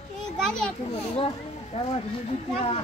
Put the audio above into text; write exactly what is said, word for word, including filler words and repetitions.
গাড়ি।